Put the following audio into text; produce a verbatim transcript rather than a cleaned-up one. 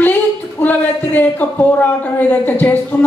Complete కుల వ్యతిరేక పోరాటం ఏదైతే చేస్తున్నా.